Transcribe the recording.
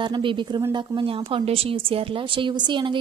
കാരണം BB cream ഉണ്ടാക്കുമ്പോൾ ഞാൻ ഫൗണ്ടേഷൻ യൂസ് ചെയ്യാറില്ല. പക്ഷേ യൂസ് ചെയ്യണമെങ്കിൽ.